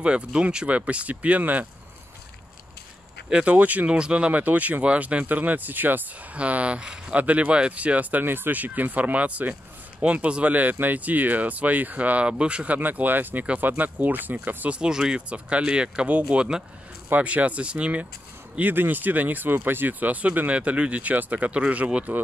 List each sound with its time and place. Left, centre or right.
0.0 s speech: centre
3.3 s speech: centre
3.5 s speech: right
6.3 s speech: right
14.8 s speech: centre
18.6 s speech: right